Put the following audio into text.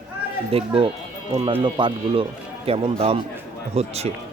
দেখব অন্যান্য পাটগুলো কেমন দাম হচ্ছে।